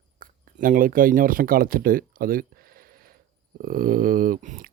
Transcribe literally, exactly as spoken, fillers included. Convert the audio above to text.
ഞങ്ങൾ കഴിഞ്ഞ വർഷം കളച്ചിട്ട് അത്.